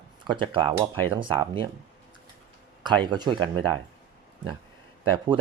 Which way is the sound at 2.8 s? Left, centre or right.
Centre.